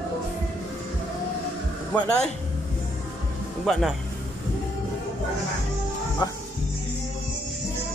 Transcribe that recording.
Ugma na eh. Ugma na. Ah.